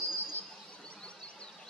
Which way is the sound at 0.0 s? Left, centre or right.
Left.